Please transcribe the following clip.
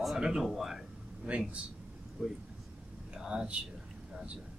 I don't know why. Wings. Wait. Gotcha. Gotcha.